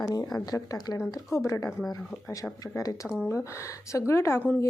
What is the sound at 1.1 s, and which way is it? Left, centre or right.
A woman's voice, left.